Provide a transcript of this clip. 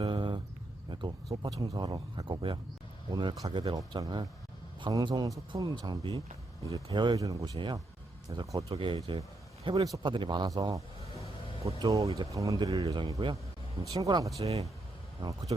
또 소파 청소하러 갈 거고요. 오늘 가게 될 업장은 방송 소품 장비 이제 대여해 주는 곳이에요. 그래서 그쪽에 이제 패브릭 소파들이 많아서 그쪽 이제 방문 드릴 예정이고요. 친구랑 같이 그쪽.